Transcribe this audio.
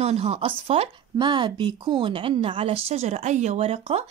لونها أصفر، ما بيكون عنا على الشجرة أي ورقة.